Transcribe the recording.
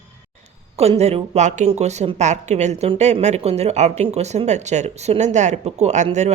కొందరు వాకింగ్ కోసం పార్క్కి వెళ్తుంటే మరికొందరు అవుటింగ్ కోసం వచ్చారు. సునంద అరుపుకు అందరూ.